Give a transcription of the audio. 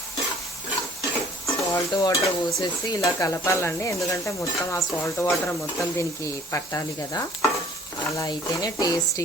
Salt water పోసేసి ఇలా కలపాలండి, ఎందుకంటే మొత్తం ఆ సాల్ట్ వాటర్ మొత్తం దీనికి పట్టాలి కదా, అలా అయితేనే టేస్టీ.